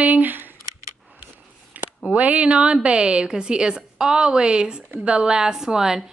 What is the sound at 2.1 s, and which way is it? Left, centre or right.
A woman's voice, right.